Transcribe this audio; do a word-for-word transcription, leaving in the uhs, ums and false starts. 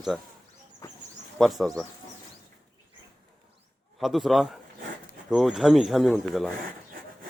परसाचा. हा दुसरा तो झामी, झामी म्हणते त्याला.